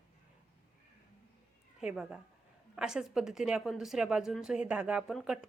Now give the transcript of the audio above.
हे बघा, अशाच पद्धतीने आपण दुसऱ्या बाजूंचं हे धागा आपण कट.